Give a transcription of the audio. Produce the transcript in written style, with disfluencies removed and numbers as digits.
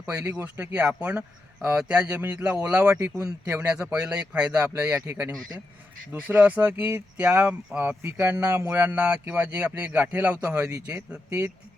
पहिली गोष्ट की आपण त्या जमिनीतला ओलावा टिकून ठेवण्याचा पहिला एक फायदा आपल्याला या ठिकाणी होते. दुसरं असं की त्या पिकांना, मुळांना किंवा जे आपले गाठे लावतो हळदीचे, तर ते.